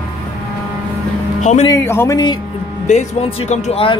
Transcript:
How many days once you come to Ireland?